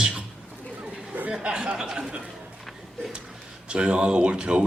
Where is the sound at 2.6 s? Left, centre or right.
Centre.